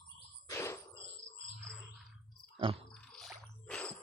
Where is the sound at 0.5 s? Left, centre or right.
Centre.